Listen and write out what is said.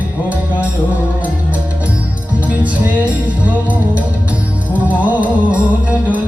কারো মিছে ভ্রম ভুবন।